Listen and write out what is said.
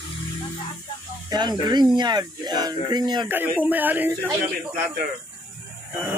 Yan, Green Yard. Yan, Green Yard. Kayo po may-ari nito. Platter.